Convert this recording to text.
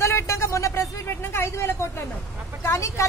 పెట్టినాక మొన్న press meet పెట్టినాక 5,000 కోట్లు అన్నారు. కానీ.